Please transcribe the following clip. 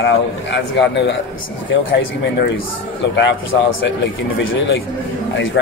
As God now, Casey came in there, he's looked after us all, like individually, like, and he's great.